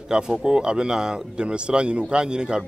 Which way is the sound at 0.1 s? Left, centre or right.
Centre.